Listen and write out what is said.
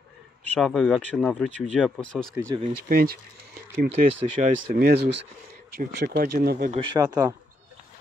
Szaweł, jak się nawrócił, Dzieje Apostolskie 9:5. Kim ty jesteś? Ja jestem Jezus. Czy w przekładzie Nowego Świata.